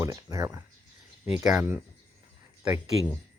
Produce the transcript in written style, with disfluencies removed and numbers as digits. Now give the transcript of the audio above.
เนี่ยนะครับ มีการ แตกกิ่ง